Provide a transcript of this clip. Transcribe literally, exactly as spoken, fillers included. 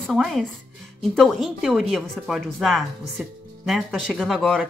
A esse. Então, em teoria, você pode usar, você, né, tá chegando agora.